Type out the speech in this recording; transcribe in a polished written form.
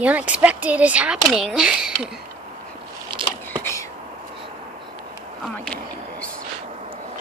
The unexpected is happening. How am I gonna do this?